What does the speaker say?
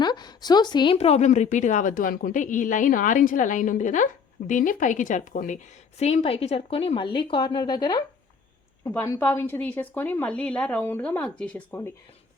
So same problem repeat కావద్దు అనుకుంటే ఈ లైన్ 6 ఇంచుల లైన్ ఉంది కదా, దీన్ని పైకి జరుపుకోండి. సేమ్ పైకి జరుపుకొని మళ్ళీ కార్నర్ దగ్గర 1 పావు ఇంచు తీసేసుకొని మళ్ళీ ఇలా రౌండ్గా మార్క్ చేసేసుకోండి.